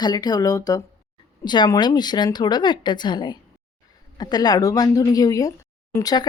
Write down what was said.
खाली ठेवलं होतं, ज्यामुळे मिश्रण थोडं घट्ट झालं आहे. आता लाडू बांधून घेऊयात. तुमच्याकडे.